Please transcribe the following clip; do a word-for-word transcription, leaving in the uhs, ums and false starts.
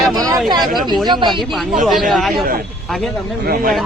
બોરિંગમાંથી પાણી અમે આજે તમે.